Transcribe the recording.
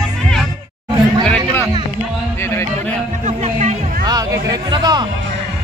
Diretso na. Hindi, diretso na yan. Ah, okay, diretso na to.